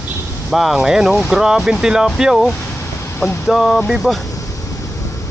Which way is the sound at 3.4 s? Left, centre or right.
Centre.